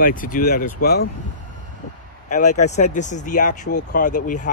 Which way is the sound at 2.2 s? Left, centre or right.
Left.